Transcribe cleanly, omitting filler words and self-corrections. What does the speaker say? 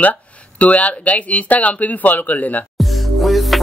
तो यार guys Instagram पे भी फॉलो कर लेना।